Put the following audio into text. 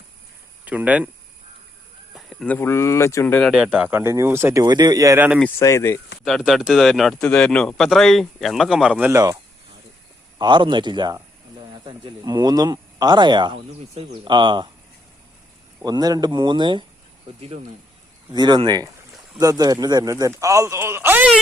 ചുണ്ടൻ ഇന്ന് ഫുള്ള് ചുണ്ടൻ അടിയാട്ടാ. കണ്ടിന്യൂസ് ആയിട്ട് ഒരു ഏരാണ് മിസ്സായത്. അടുത്ത് അടുത്ത് തരണു, അടുത്ത് തരണു. ഇപ്പൊ എത്രയായി? എണ്ണൊക്കെ മറന്നല്ലോ. ആറൊന്നും ആയിട്ടില്ല, മൂന്നും ആറായാ. ആ, 1 2 3 ഇതിലൊന്ന്. ഇതാ തരണു തരണു തരണു.